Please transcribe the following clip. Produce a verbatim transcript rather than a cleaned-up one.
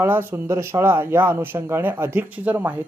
सुंदर शाळा या अनुषंगाने अधिकची जर माहिती.